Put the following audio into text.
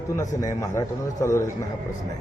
असं नाही, महाराष्ट्रातूनच चालू राहील हा प्रश्न आहे.